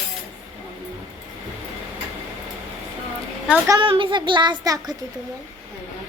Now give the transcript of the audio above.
हो का, मम्मीचा ग्लास दाखवते तुम्हाला.